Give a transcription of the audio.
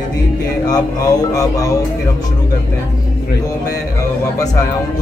दी कि आप आओ, आप आओ, फिर हम शुरू करते हैं। तो मैं वापस आया हूँ।